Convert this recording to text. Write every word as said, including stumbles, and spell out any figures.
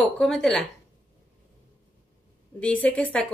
Cómetela. Dice que está